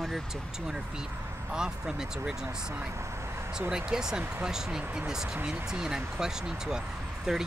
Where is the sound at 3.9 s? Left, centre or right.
Centre.